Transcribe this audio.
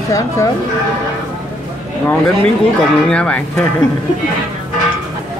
Sáng sớm. Ngon đến miếng cuối cùng luôn nha các bạn.